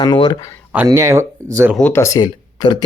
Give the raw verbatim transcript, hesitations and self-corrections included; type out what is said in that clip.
अन्याय जर होत असेल तर.